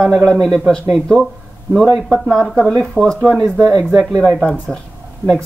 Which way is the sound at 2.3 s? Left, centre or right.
Centre.